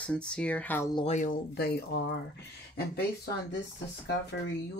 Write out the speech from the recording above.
Sincere, how loyal they are. And based on this discovery, you